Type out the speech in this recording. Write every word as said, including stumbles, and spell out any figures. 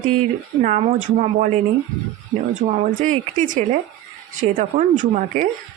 নামও ঝুমা বলেনি। ঝুমা বলছে একটি ছেলে, সে তখন ঝুমাকে।